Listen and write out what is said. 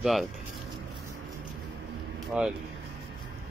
بارك. هاي.